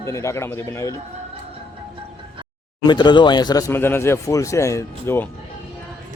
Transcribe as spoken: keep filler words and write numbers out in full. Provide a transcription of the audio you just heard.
લાકડામાંથી બનાવેલી. મિત્રો, જો અહીંયા સરસ મજાના જે ફૂલ છે, અહીં જુઓ.